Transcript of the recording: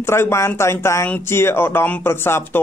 ត្រូវបានតែងតាំងជាឧត្តមប្រឹក្សាផ្ទា